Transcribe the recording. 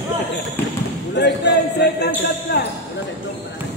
13 seconds shot clock.